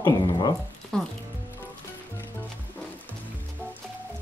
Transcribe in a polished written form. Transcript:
섞어 먹는 거야? 응.